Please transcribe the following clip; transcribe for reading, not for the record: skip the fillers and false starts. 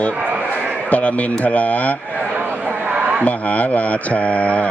ปรมินทร มหาราชา